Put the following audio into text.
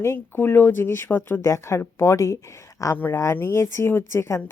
অনেকগুলো জিনিসপত্র দেখার পরে আমরা নিয়েছি হচ্ছে এখান।